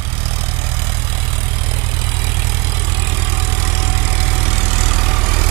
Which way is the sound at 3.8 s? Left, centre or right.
Right.